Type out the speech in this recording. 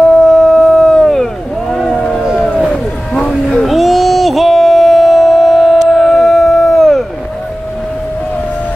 Уу-хой!